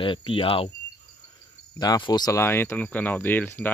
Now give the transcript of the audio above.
Piau. Dá uma força lá, entra no canal dele, dá.